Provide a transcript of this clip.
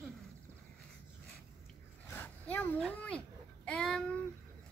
Ja, moin.